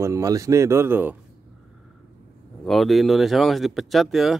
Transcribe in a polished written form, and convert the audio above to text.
Malis nih dor tuh. Kalau di Indonesia mah harus dipecat ya.